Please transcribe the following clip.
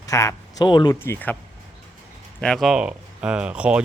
ขาดโซ่หลุดอีกครับ แล้วก็ คอ